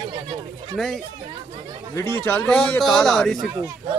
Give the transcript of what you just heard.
نہیں۔ ویڈیو چل رہی ہے، کال آ رہی سی کو۔